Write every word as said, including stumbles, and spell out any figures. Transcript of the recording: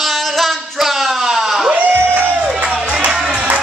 Malantra!